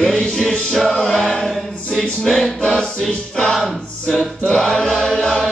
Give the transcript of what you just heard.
Griechischer Wein, sich's nicht, dass ich tanze, tralala.